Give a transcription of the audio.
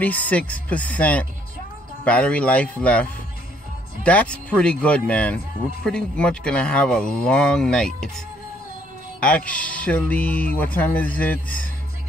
36% battery life left. That's pretty good, man. We're pretty much gonna have a long night. It's actually, what time is it?